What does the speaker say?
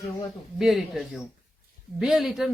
જેવું હતું. 2 લીટર જેવું, 2 લીટર.